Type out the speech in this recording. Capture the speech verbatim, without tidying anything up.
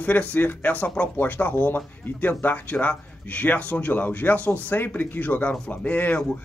Oferecer essa proposta a Roma e tentar tirar Gerson de lá. O Gerson sempre quis jogar no Flamengo.